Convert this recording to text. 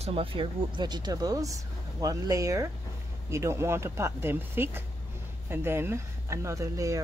Some of your root vegetables, one layer. You don't want to pack them thick. And then another layer.